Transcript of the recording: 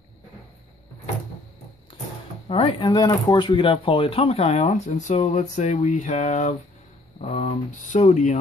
All right, and then of course we could have polyatomic ions, and so let's say we have sodium.